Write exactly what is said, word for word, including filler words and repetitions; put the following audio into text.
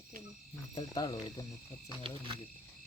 ಹ್ಞೂ, ತಡಿ, ತಾಳು. ಇದೊಂದು ಖರ್ಚು ಮಾಡಿದ್ರೆ ಮುಗೀತು.